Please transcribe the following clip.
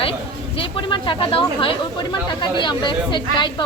যে পরিমাণ টাকা দেওয়া হয় ওই পরিমাণ টাকা দিয়ে আমরা এক সেট গাইড।